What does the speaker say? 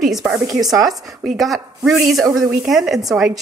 Rudy's barbecue sauce. We got Rudy's over the weekend, and so I